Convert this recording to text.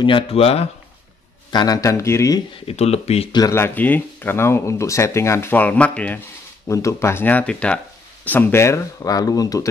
Punya dua, kanan dan kiri, itu lebih clear lagi karena untuk settingan Volmax ya, untuk bassnya tidak sember, lalu untuk